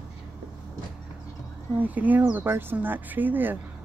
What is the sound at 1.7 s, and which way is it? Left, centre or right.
Speech, centre.